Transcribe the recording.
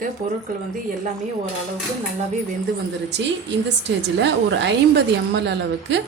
பொருட்கள் வந்து எல்லாமே ஓரளவுக்கு நல்லாவே வெந்து வந்துருச்சு. இந்த ஸ்டேஜில் ஒரு 50 ml அளவுக்கு.